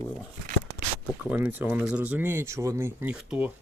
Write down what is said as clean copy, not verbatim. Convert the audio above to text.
Поки вони цього не зрозуміють, що вони ніхто.